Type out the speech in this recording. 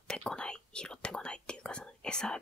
てこない、拾ってこないっていうか、その餌。